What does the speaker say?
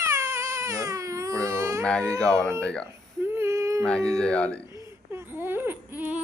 ఇప్పుడు మ్యాగీ కావాలంటే ఇక మ్యాగీ చేయాలి.